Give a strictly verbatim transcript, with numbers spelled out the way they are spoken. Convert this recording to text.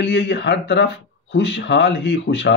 लिए ये हर तरफ खुशहाल ही खुशहाल।